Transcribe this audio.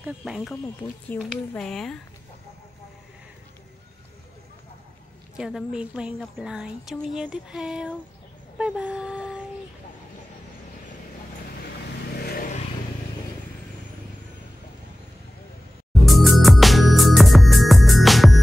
Các bạn có một buổi chiều vui vẻ. Chào tạm biệt và hẹn gặp lại trong video tiếp theo. Bye bye.